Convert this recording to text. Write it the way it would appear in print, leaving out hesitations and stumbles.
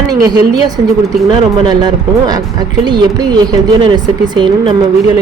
நீங்கள் ஹெல்த்தியாக செஞ்சு கொடுத்தீங்கன்னா ரொம்ப நல்லாயிருக்கும். ஆக்சுவலி எப்படி ஹெல்த்தியான ரெசிபி செய்யணும்னு நம்ம வீடியோவில்.